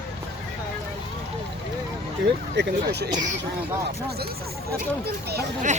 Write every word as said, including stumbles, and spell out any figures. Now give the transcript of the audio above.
এখানে বসে, এখানে বসে।